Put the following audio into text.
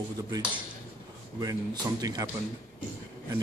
Over the bridge when something happened and